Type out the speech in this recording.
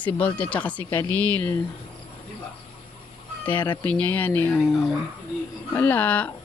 Si Bolt at saka si Khalil. Therapy niya yan eh. Oh. Wala.